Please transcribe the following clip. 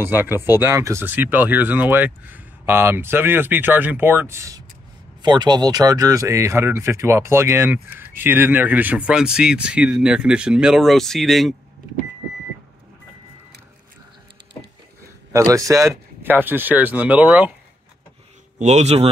It's not going to fall down because the seatbelt here is in the way. 7 USB charging ports, 4 12-volt chargers, a 150 watt plug-in, heated and air-conditioned front seats, heated and air-conditioned middle row seating. As I said, captain's chairs in the middle row. Loads of room.